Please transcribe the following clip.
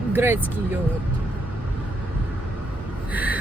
Грецький йогурт.